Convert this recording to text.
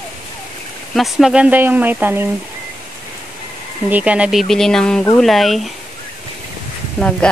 Mas maganda yung may tanim. Hindi ka nabibili ng gulay.